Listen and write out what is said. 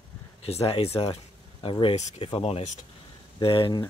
because that is a risk, if I'm honest, then